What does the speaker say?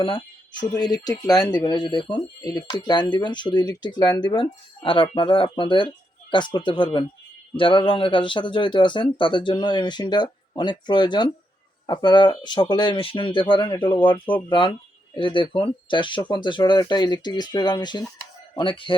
না, শুধু electric line দিবেন। এই যে দেখুন, ইলেকট্রিক লাইন দিবেন, শুধু ইলেকট্রিক লাইন দিবেন আর আপনারা আপনাদের কাজ করতে পারবেন। যারা রঙের কাজের সাথে জড়িত আছেন তাদের জন্য এই মেশিনটা অনেক প্রয়োজন। আপনারা সকলে এই মেশিনটা নিতে পারেন। এটা হলো word for brand. এই যে দেখুন, 450 ওয়াটের একটা ইলেকট্রিক স্প্রে গান মেশিন, অনেক।